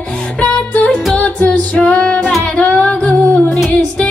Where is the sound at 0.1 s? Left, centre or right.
Left.